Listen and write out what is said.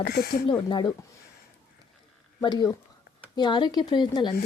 ఆధిపత్యంలో ఉన్నాడు మరియు మీ ఆరోగ్య ప్రయోజనాలు.